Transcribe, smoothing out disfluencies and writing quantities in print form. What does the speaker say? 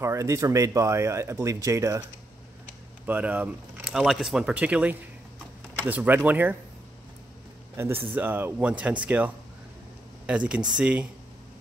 And these were made by, I believe, Jada. But I like this one particularly, this red one here. And this is 1/10 scale, as you can see.